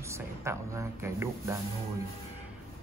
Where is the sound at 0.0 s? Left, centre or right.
Centre.